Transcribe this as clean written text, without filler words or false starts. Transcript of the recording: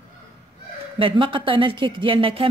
بعد ما قطعنا الكيك ديالنا كامل.